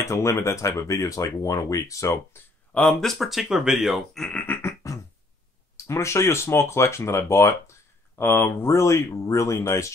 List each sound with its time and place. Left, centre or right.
0.0 s speech: left
2.3 s speech: left
2.7 s speech: centre
4.4 s a sound: left
5.9 s speech: left